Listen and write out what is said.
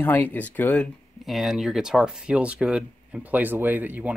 Height is good and your guitar feels good and plays the way that you want.